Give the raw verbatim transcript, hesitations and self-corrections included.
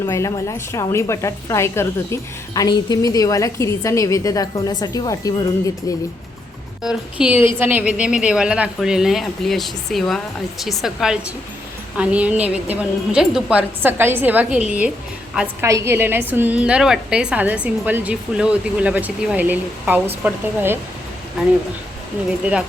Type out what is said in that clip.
बनवायला मला श्रावणी बटाट फ्राय करत होती आणि इथे मी देवाला खिरीचा नैवेद्य दाखवण्यासाठी वाटी भरून घेतलेली. तर खिरीचा नैवेद्य मी देवाला दाखवलेला आहे. आपली अशी सेवा आजची सकाळची आणि नैवेद्य बनवून, म्हणजे दुपार सकाळी सेवा केली आहे. आज काही केलं नाही. सुंदर वाटतंय, साधं सिंपल. जी फुलं होती गुलाबाची ती वाहिलेली. पाऊस पडतो बाहेर आणि नैवेद्य दाखव.